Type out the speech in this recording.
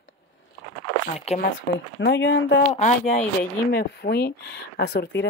¿A qué más fui? No, yo he andado, ah, ya, y de allí me fui a surtir.